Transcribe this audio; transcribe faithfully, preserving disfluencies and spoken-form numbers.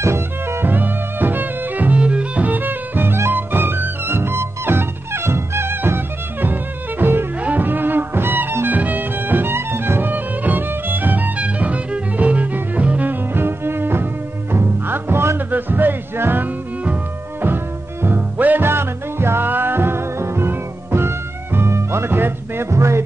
I'm going to the station, way down in the yard. Gonna catch me a freight.